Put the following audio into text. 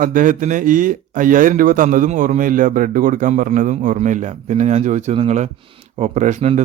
അദ്ദേഹത്തിന് ഈ 5000 രൂപ തന്നതും ഓർമ്മയില്ല, ബ്രെഡ് കൊടുക്കാൻ പറഞ്ഞതും ഓർമ്മയില്ല. പിന്നെ ഞാൻ ചോദിച്ചു, നിങ്ങൾ ഓപ്പറേഷൻ ഉണ്ട്.